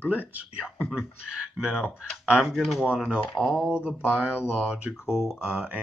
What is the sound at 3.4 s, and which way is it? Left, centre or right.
Speech, left.